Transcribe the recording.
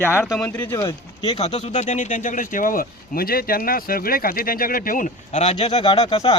ते अर्थमंत्री ते खातं सुद्धा त्यांनी त्यांच्याकडेच ठेवावं. म्हणजे त्यांना सगळे खाते त्यांच्याकडे ठेवून राज्याचा गाडा कसा.